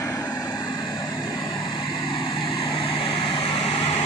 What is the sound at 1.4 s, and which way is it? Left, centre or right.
Vehicle, left.